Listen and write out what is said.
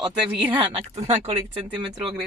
Otevírá, na kolik centimetrů a kde.